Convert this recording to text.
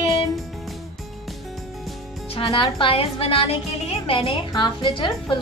छानार पायस बनाने के लिए मैंने half litre full